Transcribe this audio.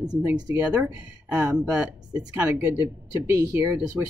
Some things together, but it's kind of good to be here. Just wish.